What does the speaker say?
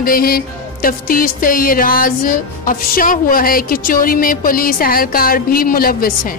गए हैं। तफ्तीश से ये राज अफशा हुआ है कि चोरी में पुलिस एहलकार भी मुलव्विस हैं।